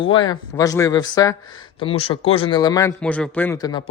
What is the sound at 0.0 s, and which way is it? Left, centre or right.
A man's voice, centre.